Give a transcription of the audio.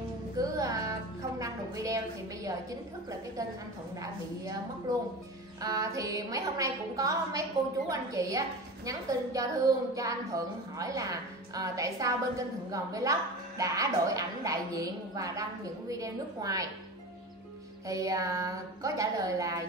Cứ không đăng được video thì bây giờ chính thức là cái kênh anh Thuận đã bị mất luôn. Thì mấy hôm nay cũng có mấy cô chú anh chị á nhắn tin cho Thương, cho anh Thuận hỏi là tại sao bên kênh Thuận Gòn Vlog đã đổi ảnh đại diện và đăng những video nước ngoài. Thì có trả lời là.